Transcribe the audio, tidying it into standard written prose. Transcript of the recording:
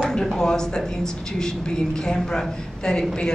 It was that the institution be in Canberra, that it be a